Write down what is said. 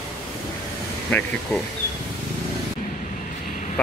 Como é que ficou?